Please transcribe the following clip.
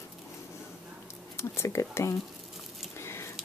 That's a good thing.